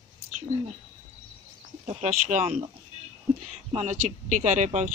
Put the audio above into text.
చూడండి ఎంత ఫ్రెష్గా ఉందో మన చిట్టి కరివేపాకు.